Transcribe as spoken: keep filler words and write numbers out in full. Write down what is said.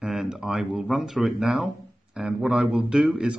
And I will run through it now. And what I will do is